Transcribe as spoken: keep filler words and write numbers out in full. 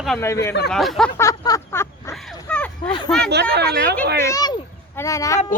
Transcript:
กรรมนายเวรเหรอครับ เบิร์ดมาแล้วไป อะไรนะ